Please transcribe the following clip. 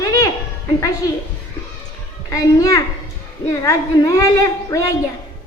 કરી અને પછી ન્યા રાજમહેલે વયા ગયા.